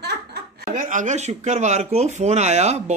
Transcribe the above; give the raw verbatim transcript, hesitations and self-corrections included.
अगर अगर शुक्रवार को फोन आया।